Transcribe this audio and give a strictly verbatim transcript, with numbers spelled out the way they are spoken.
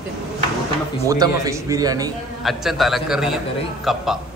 മൂത്തമ്മ fish biryani, അച്ഛൻ തലക്കറി, കപ്പ.